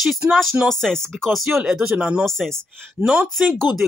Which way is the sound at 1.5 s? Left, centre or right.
Centre.